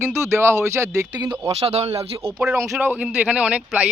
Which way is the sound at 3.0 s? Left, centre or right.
Right.